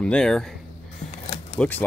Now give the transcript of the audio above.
From there, looks